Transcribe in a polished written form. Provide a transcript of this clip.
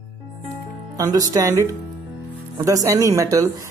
Understand it? Thus any metal